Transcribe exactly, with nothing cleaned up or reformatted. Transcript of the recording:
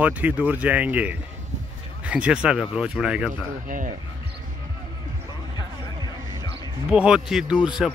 बहुत ही दूर जाएंगे, जैसा भी अप्रोच बनाया करता है। बहुत ही दूर से।